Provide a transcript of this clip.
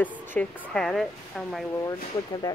This chick's had it. Oh my lord, look at that.